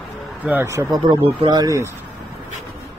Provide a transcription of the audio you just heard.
Так, сейчас попробую пролезть.